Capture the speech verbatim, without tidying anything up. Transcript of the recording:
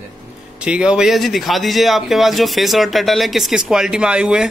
ठीक है। और भैया जी दिखा दीजिए आपके पास जो फिश और टर्टल है किस किस क्वालिटी में आए हुए हैं।